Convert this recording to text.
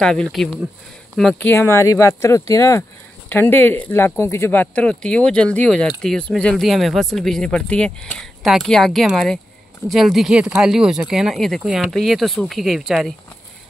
काबिल की मक्की हमारी बातर होती है ना, ठंडे इलाकों की जो बातर होती है वो जल्दी हो जाती है, उसमें जल्दी हमें फसल बीजनी पड़ती है ताकि आगे हमारे जल्दी खेत खाली हो सके ना। ये देखो यहाँ पे ये तो सूखी गई बेचारी।